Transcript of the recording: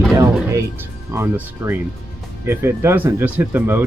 L8 on the screen. If it doesn't, just hit the mode